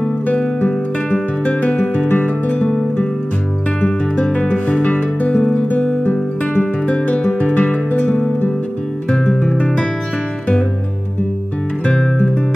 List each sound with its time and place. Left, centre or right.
0.4 s music: left
1.7 s music: left
3.8 s music: left
6.0 s music: left
9.1 s music: centre